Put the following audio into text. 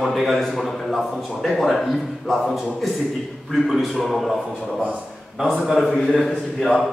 On dégage ce qu'on appelle la fonction décorative, la fonction esthétique, plus connue sous le nom de la fonction de base. Dans ce cas de figure, l'élève, qu'est-ce qu'il dira?